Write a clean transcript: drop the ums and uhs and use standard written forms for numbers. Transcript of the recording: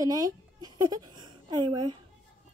Eh? Anyway.